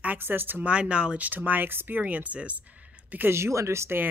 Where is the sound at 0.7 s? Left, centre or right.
Right.